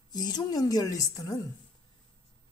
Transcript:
이중 연결 리스트는